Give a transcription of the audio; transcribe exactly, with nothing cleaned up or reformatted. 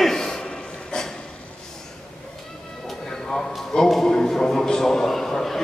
Och Emma Bor från Uppsala.